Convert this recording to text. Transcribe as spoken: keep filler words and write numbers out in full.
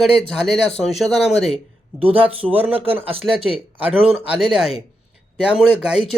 कडे झालेल्या संशोधनामध्ये दुधात सुवर्णकण असल्याचे आढळून आलेले आहे. त्यामुळे गाईचे.